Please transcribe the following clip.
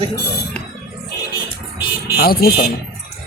দেখি। আঙুল তুমি সরো না।